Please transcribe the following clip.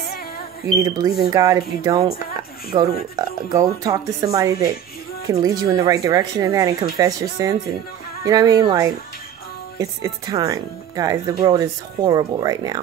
You need to believe in God. If you don't, go talk to somebody that can lead you in the right direction in that and confess your sins. And you know what I mean? Like, it's time, guys. The world is horrible right now.